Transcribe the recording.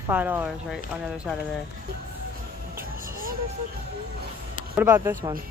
$5 right on the other side of there. What about this one?